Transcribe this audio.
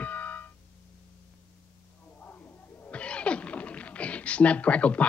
Snap, crackle, pop.